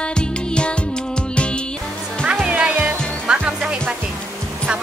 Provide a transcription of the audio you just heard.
Selamat Hari Raya, maaf zahir batin. Sama.